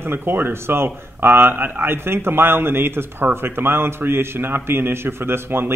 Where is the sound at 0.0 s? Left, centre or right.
Right.